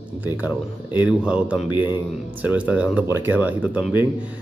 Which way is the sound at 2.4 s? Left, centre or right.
Centre.